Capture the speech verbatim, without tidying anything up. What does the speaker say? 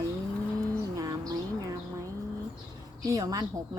นี่งามไหมงามไหม มีประมาณหก